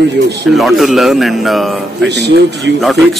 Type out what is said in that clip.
A lot to learn and I think lot to.